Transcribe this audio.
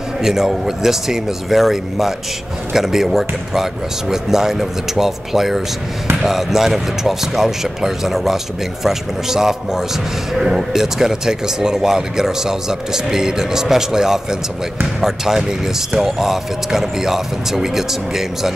You know, this team is very much going to be a work in progress with 9 of the 12 players, 9 of the 12 scholarship players on our roster being freshmen or sophomores. It's going to take us a little while to get ourselves up to speed, and especially offensively. Our timing is still off. It's going to be off until we get some games under.